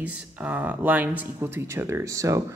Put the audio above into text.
lines equal to each other. So